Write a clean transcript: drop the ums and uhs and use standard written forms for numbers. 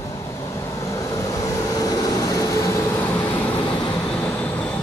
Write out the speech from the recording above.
(no speech)